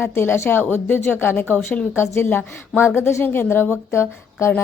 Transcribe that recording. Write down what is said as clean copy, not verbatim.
राहतील अशा उद्योजक आणि कौशल विकास जिल्हा मार्गदर्शन केंद्र व्यक्त करणार.